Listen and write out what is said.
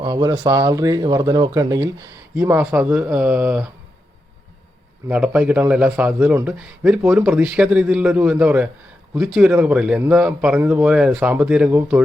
അതുപോലെ സാലറി വർധനവൊക്കെ ഉണ്ടെങ്കിൽ ഈ മാസം അത് നടപ്പായി കിട്ടാനുള്ള എല്ലാ സാധ്യതകളുണ്ട്. ഇവർ പോലും പ്രതീക്ഷിക്കാത്ത രീതിയിലുള്ളൊരു എന്താ പറയുക, കുതിച്ചു വരിക എന്നൊക്കെ പറയില്ലേ, എന്താ പറഞ്ഞതുപോലെ സാമ്പത്തിക രംഗവും തൊഴിൽ.